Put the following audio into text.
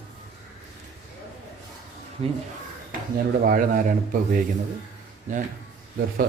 ഇനി ഞാനിവിടെ വാഴനാരാണ് ഇപ്പോൾ ഉപയോഗിക്കുന്നത്. ഞാൻ ദർഭ.